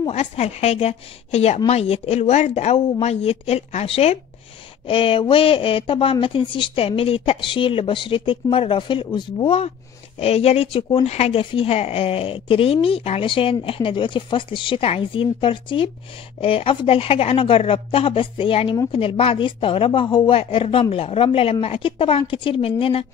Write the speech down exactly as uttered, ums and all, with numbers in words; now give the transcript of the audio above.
وأسهل حاجة هي مية الورد أو مية الأعشاب. آه وطبعا ما تنسيش تعملي تقشير لبشرتك مرة في الأسبوع. آه يا ريت يكون حاجة فيها آه كريمي، علشان إحنا دلوقتي في فصل الشتاء عايزين ترطيب. آه أفضل حاجة أنا جربتها بس يعني ممكن البعض يستغربها هو الرملة. الرملة لما أكيد طبعا كتير مننا.